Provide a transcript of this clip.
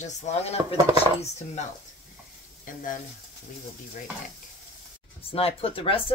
Just long enough for the cheese to melt. And then we will be right back. So now I put the rest